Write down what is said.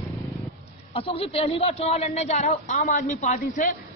अशोक जी, पहली बार चुनाव लड़ने जा रहे हो आम आदमी पार्टी से।